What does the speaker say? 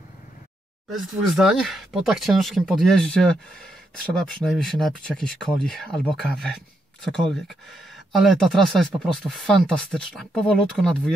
Bez dwóch zdań, po tak ciężkim podjeździe trzeba przynajmniej się napić jakiejś coli albo kawy, cokolwiek. Ale ta trasa jest po prostu fantastyczna. Powolutku na dwójeczce.